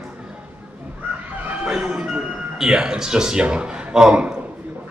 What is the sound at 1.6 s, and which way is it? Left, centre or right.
Speech, centre.